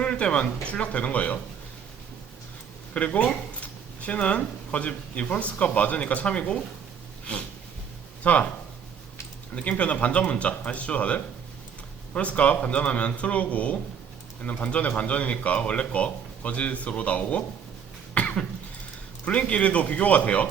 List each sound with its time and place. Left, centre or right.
0.0 s speech: centre
2.9 s speech: left
9.6 s speech: left
18.1 s cough: left
19.2 s speech: left